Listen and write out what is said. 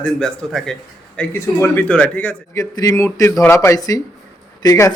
দিন ব্যস্ত থাকে। এই কিছু বলবি তোরা, ঠিক আছে? আজকে ত্রিমূর্তির ধরা পাইছি, ঠিক আছে।